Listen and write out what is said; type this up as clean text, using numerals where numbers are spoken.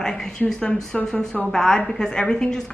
I could use them so, so, so bad because everything just